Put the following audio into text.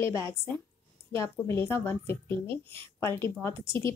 Bags हैं, ये आपको मिलेगा 150 में। क्वालिटी बहुत अच्छी थी।